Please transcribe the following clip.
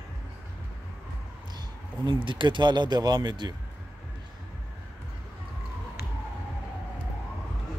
Onun dikkati hala devam ediyor.